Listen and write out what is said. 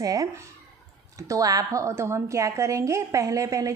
है। तो हम क्या करेंगे, पहले पहले।